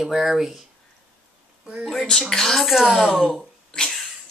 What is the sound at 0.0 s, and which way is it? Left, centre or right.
Speech, centre.